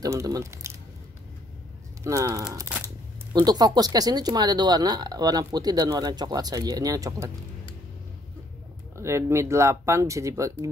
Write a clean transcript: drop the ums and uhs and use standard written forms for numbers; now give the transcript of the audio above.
Teman-teman. Nah, untuk Focus Case ini cuma ada dua warna, warna putih dan warna coklat saja. Ini yang coklat. Redmi 8 bisa.